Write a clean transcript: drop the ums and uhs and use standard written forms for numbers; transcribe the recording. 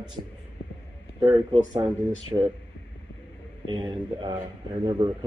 Some very close times in this trip, and I remember.